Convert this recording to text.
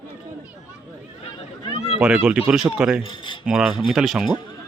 পরে গোলটি পরিশোধ করে মোরার মিতালি সংঘ।